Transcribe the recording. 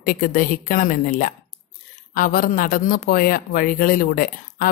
കുട്ടിക്ക് ദഹിക്കണമെന്നില്ല. അവർ നടന്നുപോയ വഴികളിലൂടെ.